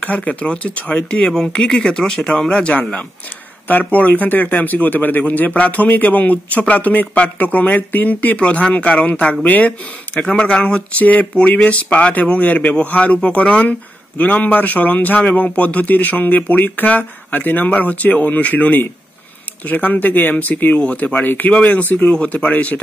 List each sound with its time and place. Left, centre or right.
0.0 s speech: centre